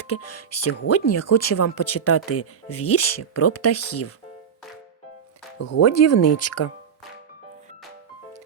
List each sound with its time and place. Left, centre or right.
0.1 s speech: left
5.5 s speech: left